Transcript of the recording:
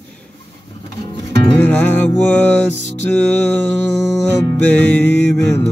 When I was still a baby,